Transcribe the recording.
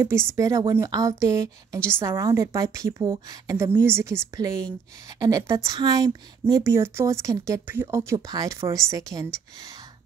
Maybe it's better when you're out there and just surrounded by people and the music is playing. And at the time, maybe your thoughts can get preoccupied for a second.